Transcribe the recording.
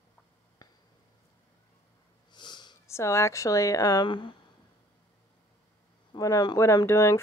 So actually, what I'm doing